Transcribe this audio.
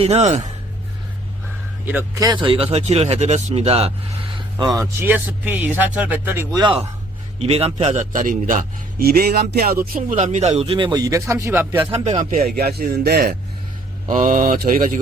는 이렇게 저희가 설치를 해드렸습니다. GSP 인산철 배터리고요. 200A짜리입니다. 200A도 충분합니다. 요즘에 뭐 230A, 300A 얘기하시는데, 저희가 지금